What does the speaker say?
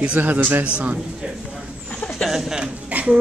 You still have the best song.